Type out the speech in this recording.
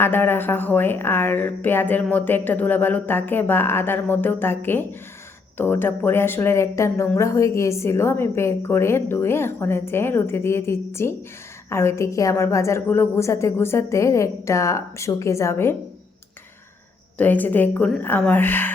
আদা রাখা হয়, আর পেঁয়াজের মধ্যে একটা ধুলাবালু থাকে বা আদার মধ্যেও থাকে। তো ওটা পরে আসলে একটা নোংরা হয়ে গিয়েছিল, আমি বের করে ধুয়ে এখন যে রোদে দিয়ে দিচ্ছি। আর ওইদিকে আমার বাজারগুলো গুছাতে গুছাতে একটা শুকিয়ে যাবে। তো এই যে দেখুন আমার।